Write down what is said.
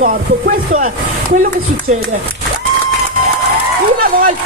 Corpo. Questo è quello che succede. Una volta.